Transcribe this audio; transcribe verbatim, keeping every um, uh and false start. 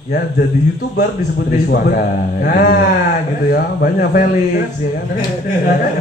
Ya, jadi YouTuber disebutnya YouTuber. Nah, gitu ya. Banyak Felix ya kan.